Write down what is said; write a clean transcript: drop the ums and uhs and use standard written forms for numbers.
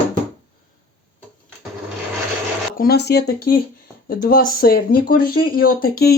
У нас є такі два сирні коржі і отакий.